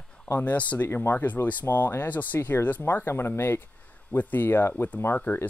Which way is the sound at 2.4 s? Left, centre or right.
Left.